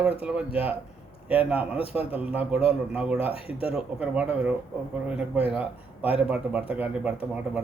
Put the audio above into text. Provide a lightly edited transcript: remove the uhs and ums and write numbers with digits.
భార్యాభర్తల మధ్య ఏదైనా మనస్పర్ధలు ఉన్నా, గొడవలు ఉన్నా కూడా ఇద్దరు ఒకరి మాట ఒకరు వినకపోయినా, భార్య మాట భర్త కానీ, భర్త మాట.